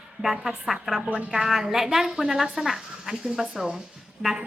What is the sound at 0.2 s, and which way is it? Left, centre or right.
Speech, centre.